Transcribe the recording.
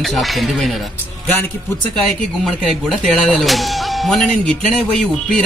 Shop ఎందుకు పోయినారా? దానికి పుచ్చకాయకి గుమ్మడికాయకి కూడా తేడా తెలియదు. మొన్న నేను గిట్లనే పోయి ఉప్పి.